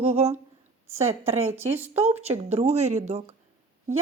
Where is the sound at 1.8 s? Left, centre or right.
Centre.